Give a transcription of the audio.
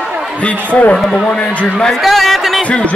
Heat 4, number 1, Andrew Knight. Let's go, Anthony. 2,